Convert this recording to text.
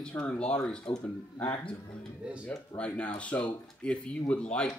Intern lottery is open actively It is. Yep. right now. So if you would like